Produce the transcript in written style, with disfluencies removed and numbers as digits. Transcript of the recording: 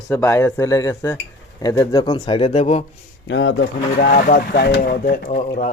বাইরে চলে গেছে। এদের যখন ছাড়িয়ে দেবো তখন এরা আবার যায় ওরা।